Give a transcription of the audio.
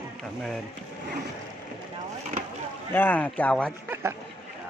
Cảm ơn. Yeah, chào anh.